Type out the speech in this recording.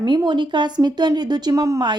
मी मोनिका, स्मितू आणि रिदूची मम्मा.